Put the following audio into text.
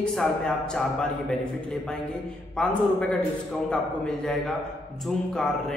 एक साल में आप 4 बार ये बेनिफिट ले पाएंगे। 500 रुपए का डिस्काउंट आपको मिल जाएगा जूम कार।